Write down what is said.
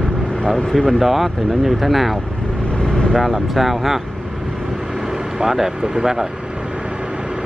Ở phía bên đó thì nó như thế nào, ra làm sao ha. Quá đẹp cô chú bác ơi.